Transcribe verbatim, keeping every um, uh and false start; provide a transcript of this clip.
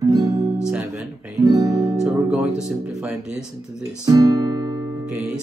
seven. Okay, so we're going to simplify this into this. Okay.